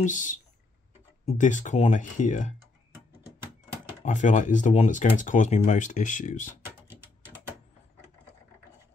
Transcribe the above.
This corner here, I feel like, is the one that's going to cause me most issues.